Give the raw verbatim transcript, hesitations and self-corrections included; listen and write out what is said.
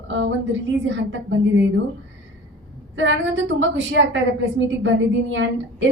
ಒಂದು ರಿಲೀಸ್ ಹಂತಕ್ಕೆ ಬಂದಿದೆ ಇದು. ಸೊ ನನಗಂತೂ ತುಂಬ ಖುಷಿ ಆಗ್ತಾ ಇದೆ, ಪ್ರೆಸ್ ಮೀಟಿಗೆ ಬಂದಿದ್ದೀನಿ ಆ್ಯಂಡ್.